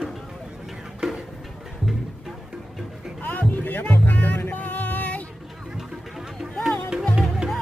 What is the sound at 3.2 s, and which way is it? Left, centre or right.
Music, left.